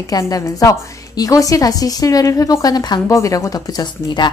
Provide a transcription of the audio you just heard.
한다면서 이것이 다시 신뢰를 회복하는 방법이라고 덧붙였습니다.